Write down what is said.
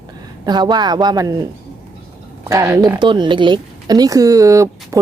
นะคะว่ามัน การเริ่มต้นเล็ก ๆ อันนี้คือผล